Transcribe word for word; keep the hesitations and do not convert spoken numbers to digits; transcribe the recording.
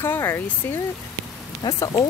Car, you see it? That's the old.